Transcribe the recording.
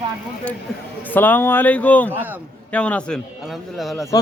সালামু আলাইকুম, কেমন আছেন? আলহামদুলিল্লাহ ভালো আছি।